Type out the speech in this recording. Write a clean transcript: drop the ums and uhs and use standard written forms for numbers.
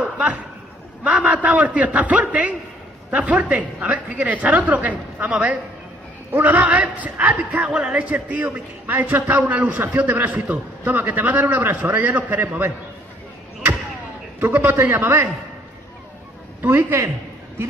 Me ha matado el tío. Está fuerte, ¿eh? Está fuerte. A ver, ¿qué quieres? ¿Echar otro o qué? Vamos a ver. Uno, dos, ¡ay, me cago en la leche, tío! Me ha hecho hasta una luxación de brazo y todo. Toma, que te va a dar un abrazo. Ahora ya nos queremos, a ver. ¿Tú cómo te llamas? A ver. Tú, Iker.